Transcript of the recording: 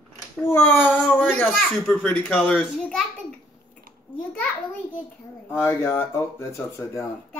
Whoa, I got super pretty colors. You got really good colors. I got, oh, that's upside down.